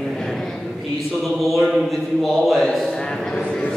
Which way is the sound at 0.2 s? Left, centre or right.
Centre.